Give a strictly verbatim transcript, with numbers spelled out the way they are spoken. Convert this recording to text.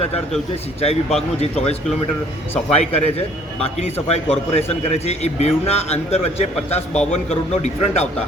ભ્રષ્ટાચાર થયું છે. સિંચાઈ વિભાગનું જે ચોવીસ કિલોમીટર સફાઈ કરે છે, બાકીની સફાઈ કોર્પોરેશન કરે છે, એ બેવના અંતર વચ્ચે પચાસ બાવન કરોડનો ડિફરન્ટ આવતા.